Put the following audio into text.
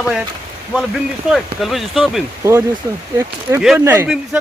आहेत. तुम्हाला बीम दिसतोय? कल्पेश, दिसतोय का बीम? हो, दिसतो. एक एक पण नाही. बीम दिसत.